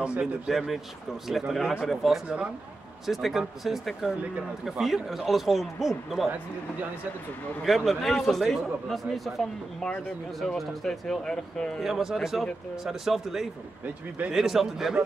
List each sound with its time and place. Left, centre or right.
0.0 s a man's voice: right
0.5 s a man's voice: centre
7.6 s a man's voice: centre
10.9 s speech: centre
11.8 s a man's voice: centre